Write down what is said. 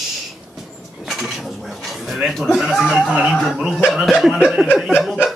Escucha los huevos. El Bebeto le están haciendo ahorita una limpia un brujo, al rato lo van a ver en Facebook.